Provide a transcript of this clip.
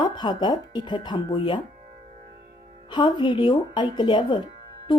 भागात इथं थांबूया. हा व्हिडिओ ऐकल्यावर.